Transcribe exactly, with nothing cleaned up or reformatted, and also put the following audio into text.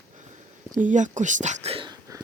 І якось так.